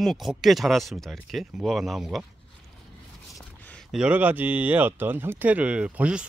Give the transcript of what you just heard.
너무 곱게 자랐습니다. 이렇게 무화과 나무가 여러 가지의 어떤 형태를 보실 수.